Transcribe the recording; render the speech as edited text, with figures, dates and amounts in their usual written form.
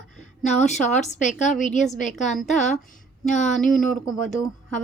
ನಾವು ಶಾರ್ಟ್ಸ್ ಬೇಕಾ, ವೀಡಿಯೋಸ್ ಬೇಕಾ ಅಂತ ನೀವು ನೋಡ್ಕೊಬೋದು.